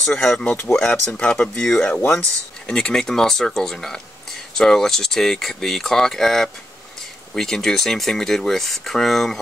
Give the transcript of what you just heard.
Also have multiple apps in PopupView at once, and you can make them all circles or not. So let's just take the clock app. We can do the same thing we did with Chrome.